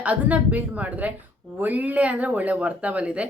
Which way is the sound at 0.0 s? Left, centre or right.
Right.